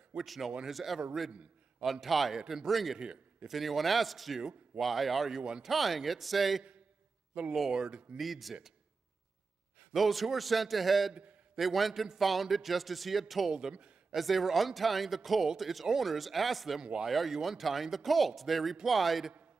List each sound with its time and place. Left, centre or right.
0.2 s speech: centre
1.3 s a sound: centre
1.9 s speech: centre
3.0 s a man's voice: right
3.4 s speech: centre
7.7 s speech: centre
8.2 s speech: centre
9.9 s speech: centre
13.5 s speech: centre
14.1 s speech: centre
16.8 s speech: centre
17.1 s speech: centre